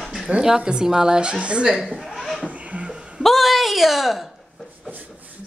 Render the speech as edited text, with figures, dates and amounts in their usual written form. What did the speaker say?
Y'all can see my lashes. Boy!